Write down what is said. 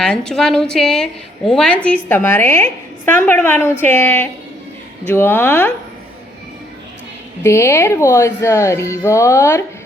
વાંચવાનું છે. હું વાંચીશ, તમારે સાંભળવાનું છે. જુઓ. There was a river.